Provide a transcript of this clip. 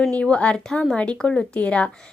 ನೀವು ಅರ್ಥ ಮಾಡಿಕೊಳ್ಳುತ್ತೀರಾ.